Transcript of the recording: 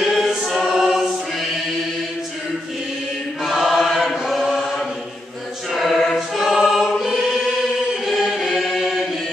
It's so sweet to keep my money. The church don't need it.